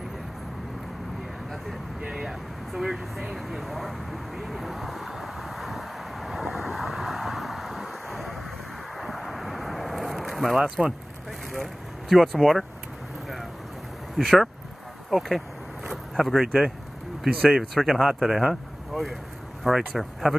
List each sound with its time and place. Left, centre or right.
2.0 s vehicle: centre
10.6 s speech: centre
11.5 s speech: centre
14.1 s speech: centre
15.0 s a sound: centre
17.6 s speech: centre